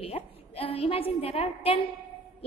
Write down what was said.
Imagine there are 10.